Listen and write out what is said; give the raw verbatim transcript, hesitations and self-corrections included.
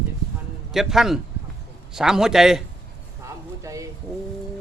เจ็ดพัน สามหัวใจ สามหัวใจ โอ้